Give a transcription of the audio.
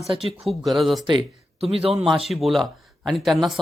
माणसाची खूप गरज असते. तुम्ही जाऊन माशी बोला आणि त्यांना.